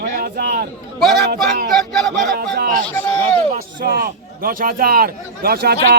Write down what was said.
9,000, 9,000, 9,000, 500, 10,000, 10,000।